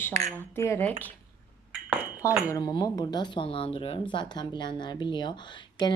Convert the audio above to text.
İnşallah diyerek fal yorumumu burada sonlandırıyorum. Zaten bilenler biliyor. Genel